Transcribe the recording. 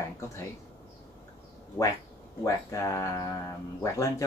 Bạn có thể quạt lên cho.